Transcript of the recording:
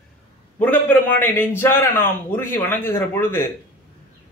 முருகப்பெருமானை நெஞ்சார நாம் உருகி வணங்குகிற பொழுது